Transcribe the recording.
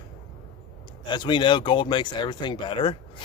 As we know, gold makes everything better.